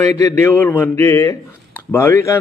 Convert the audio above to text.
येथे देऊळ म्हणजे भाविकां.